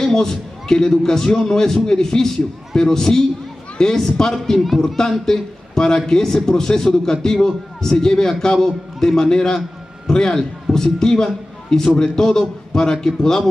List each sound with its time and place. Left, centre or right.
0.0 s a man's voice: centre
4.6 s a man's voice: centre